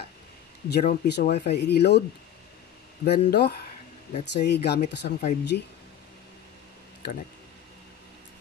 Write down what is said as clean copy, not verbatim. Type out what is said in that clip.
Jerome Piso Wi-Fi i-load. Vendo. Let's say gamit ta sang 5G. Connect.